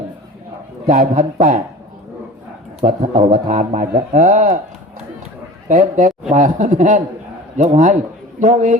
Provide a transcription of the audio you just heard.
จ่าย1,800เอาประธานมาอีกแล้วเออ เต็มเต็มไปแน่นยกให้ยกอีก.